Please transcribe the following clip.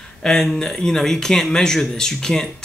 And, you know, you can't measure this. You can't.